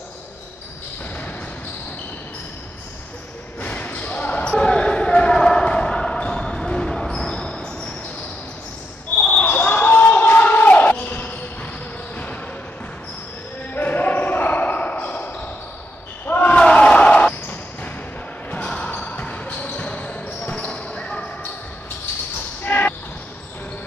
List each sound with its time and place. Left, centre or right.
3.6 s basketball bounce: left
9.2 s basketball bounce: left
13.7 s basketball bounce: left
16.5 s basketball bounce: centre
22.7 s basketball bounce: left